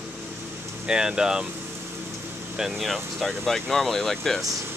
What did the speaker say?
And then, you know, start your bike normally like this.